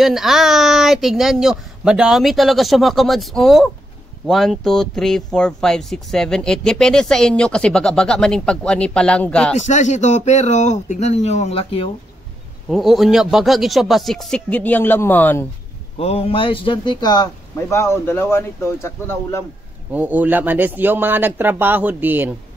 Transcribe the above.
Yun ay, tignan nyo. Madami talaga siya mga kamads, oh. 1, 2, 3, 4, 5, 6, 7, 8. Depende sa inyo kasi baga-baga maning pagkuan ni Palangga. It slice ito pero tignan ninyo ang laki oh. Oo, unya baga gid siya ba siksik gid niyang laman. Kung may estudyante ka, may baon, dalawa nito, sakto na ulam. Oo, ulam. And yung mga nagtrabaho din.